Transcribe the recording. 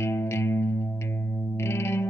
(no speech)